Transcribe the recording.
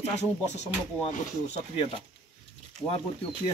50औँ वर्षसम्मको उहाँको त्यो सक्रियता, उहाँको त्यो।